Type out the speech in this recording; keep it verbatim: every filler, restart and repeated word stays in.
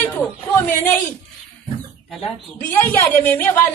To, to me nayi? Talatu. Biyayya da meme ba.